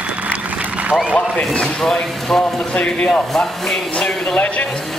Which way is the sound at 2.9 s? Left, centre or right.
Left.